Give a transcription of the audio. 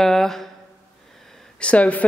So for